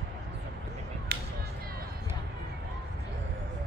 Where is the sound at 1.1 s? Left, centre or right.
Right.